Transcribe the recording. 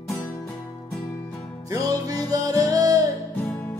Te olvidaré.